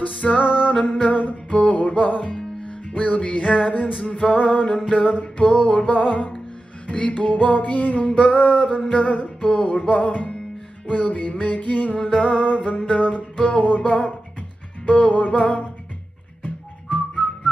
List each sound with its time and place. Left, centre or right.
0.0 s music: left
3.1 s music: left
13.4 s music: left